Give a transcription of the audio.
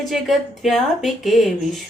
జగద్వ్యాపికే.